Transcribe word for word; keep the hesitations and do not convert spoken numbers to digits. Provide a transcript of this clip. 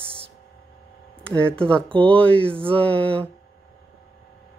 É tanta coisa.